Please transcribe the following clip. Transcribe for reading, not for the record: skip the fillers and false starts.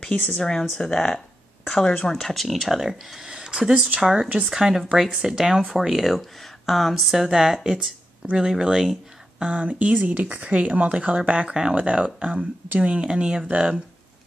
Pieces around so that colors weren't touching each other. So this chart just kind of breaks it down for you so that it's really, really easy to create a multicolor background without doing any of the